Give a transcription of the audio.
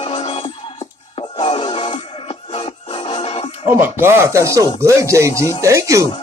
Oh my God, that's so good, JG. Thank you.